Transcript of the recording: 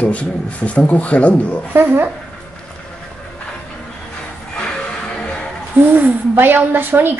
Se están congelando. Uf, vaya onda sónica.